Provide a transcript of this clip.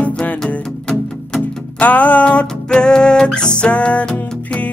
Offended. Out bits and pieces.